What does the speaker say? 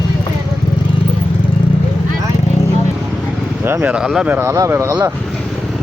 Yan, meron ka la, meron ka la, meron ka la.